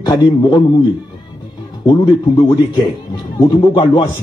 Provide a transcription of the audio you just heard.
Ka di mɔgɔ ninnu ye, olu de tun bɛ o de kɛ, o tun b'u ka loi sigi.